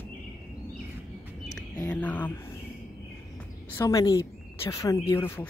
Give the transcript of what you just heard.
And so many different beautiful